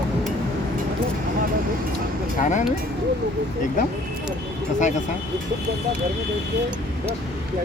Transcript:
छान आहे ना एकदम. कसा आहे, कसा आहे?